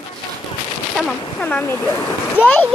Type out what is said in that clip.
Tamam, hemen veriyorum.